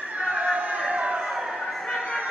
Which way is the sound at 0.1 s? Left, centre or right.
Right.